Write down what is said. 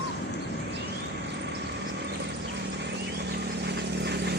(no speech)